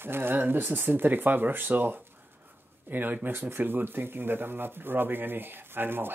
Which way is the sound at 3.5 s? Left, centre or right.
Right.